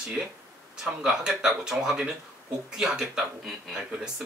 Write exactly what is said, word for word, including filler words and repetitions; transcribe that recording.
참가하겠다고, 정확하게는 복귀하겠다고 음, 음. 발표를 했습니다.